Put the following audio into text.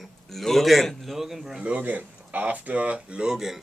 Logan. Logan, bro. Logan. After Logan.